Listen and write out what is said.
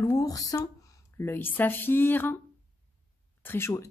L'ours, l'œil saphir, très chaud.